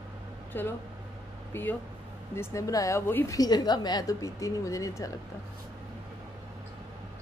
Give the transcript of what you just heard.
चलो पियो, जिसने बनाया वही पिएगा, मैं तो पीती नहीं, मुझे नहीं अच्छा लगता।